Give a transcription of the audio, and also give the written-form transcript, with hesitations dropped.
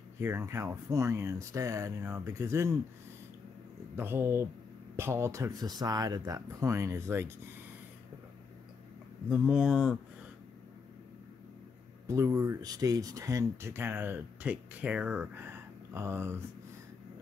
here in California instead, you know, because then the whole politics aside at that point is like the more bluer states tend to kind of take care of